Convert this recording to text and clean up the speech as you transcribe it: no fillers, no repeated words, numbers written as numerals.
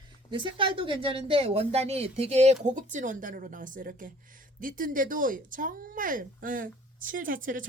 근데 색깔도 괜찮은데 원단이 되게 고급진 원단으로 나왔어요. 이렇게 니트인데도 정말 실 자체를.